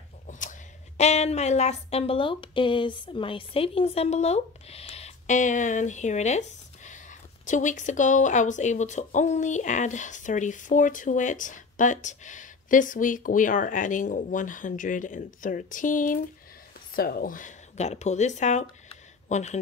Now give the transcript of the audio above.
And my last envelope is my savings envelope. And here it is. 2 weeks ago, I was able to only add 34 to it, but this week we are adding 113. So, got to pull this out.